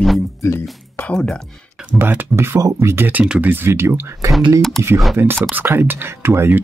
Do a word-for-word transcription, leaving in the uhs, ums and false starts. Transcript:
Neem leaf powder. But before we get into this video, kindly, if you haven't subscribed to our YouTube